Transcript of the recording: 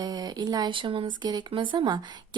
İlla yaşamanız gerekmez ama.